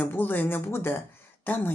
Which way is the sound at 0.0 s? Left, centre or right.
Left.